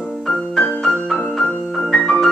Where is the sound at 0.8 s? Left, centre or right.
Centre.